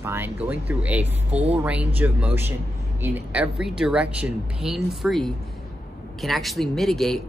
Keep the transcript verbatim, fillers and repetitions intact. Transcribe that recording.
Spine going through a full range of motion in every direction, pain-free, can actually mitigate.